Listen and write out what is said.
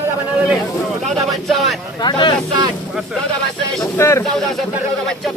1455, 1460, 1465, 1470, 1475.